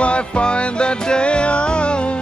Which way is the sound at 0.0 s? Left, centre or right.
Left.